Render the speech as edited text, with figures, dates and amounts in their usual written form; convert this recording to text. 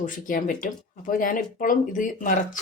സൂക്ഷിക്കാൻ പറ്റും. അപ്പോൾ ഞാനിപ്പോഴും ഇത് നിറച്ച്.